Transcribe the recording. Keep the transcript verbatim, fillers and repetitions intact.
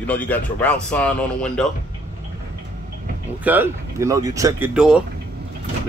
You know, you got your route sign on the window. Okay. You know, you check your door.